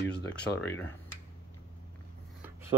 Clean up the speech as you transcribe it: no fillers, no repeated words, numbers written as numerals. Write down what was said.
Use the accelerator. So.